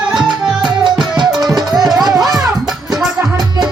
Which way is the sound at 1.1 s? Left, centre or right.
Right.